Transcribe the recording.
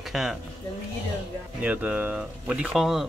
Cat. The leader guy. Yeah, the, what do you call it?